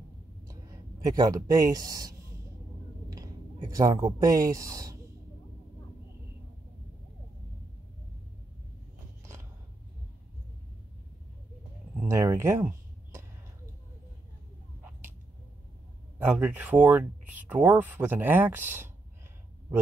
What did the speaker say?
Pick out the base. Hexagonal base. And there we go. Eldritch Forge Dwarf with an axe.